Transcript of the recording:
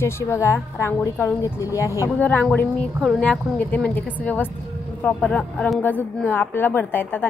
अशी बघा रांगोळी काढून घेतलेली आहे. अगोदर रांगोळी मी खडूने आखून घेते, म्हणजे कसं व्यवस्थित प्रॉपर रंग आपल्याला भरता येतात.